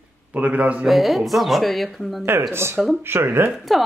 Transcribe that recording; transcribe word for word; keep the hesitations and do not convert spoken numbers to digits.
Bu da biraz yamuk Evet, oldu ama. Şöyle yakından Evet. bakalım. Şöyle. Tamam.